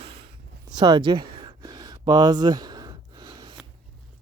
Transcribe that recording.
Sadece bazı